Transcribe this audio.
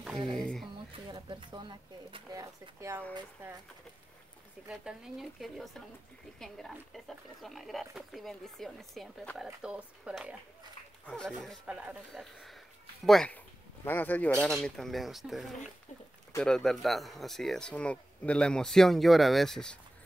Le agradezco mucho y a la persona que le ha obsequiado esta bicicleta al niño y que Dios se lo multiplique en grande a esa persona. Gracias y bendiciones siempre para todos por allá. Así es. Mis palabras, gracias. Bueno, van a hacer llorar a mí también ustedes. Pero es verdad, así es. Uno de la emoción llora a veces.